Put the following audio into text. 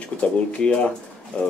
Tabulky a